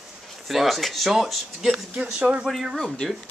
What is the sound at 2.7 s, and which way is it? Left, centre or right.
Speech, centre.